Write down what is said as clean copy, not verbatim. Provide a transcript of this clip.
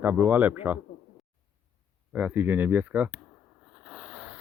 Ta była lepsza. Teraz idzie niebieska.